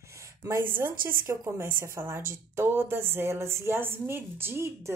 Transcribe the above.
Mas antes que eu comece a falar de todas elas e as medidas